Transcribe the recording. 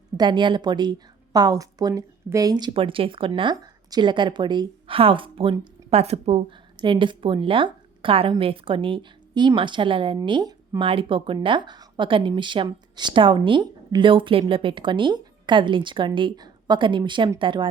ధనియాల పొడి, పావు స్పూన్ వేయించి పొడి చేసుకున్న జీలకర్ర పొడి, హాఫ్ స్పూన్ పసుపు, 2 స్పూన్ల కారం వేసుకొని ఈ మసాలాలన్నీ మాడిపోకుండా ఒక నిమిషం స్టవ్ని లో ఫ్లేమ్లో పెట్టుకొని కదిలించుకోండి. ఒక నిమిషం తర్వాత.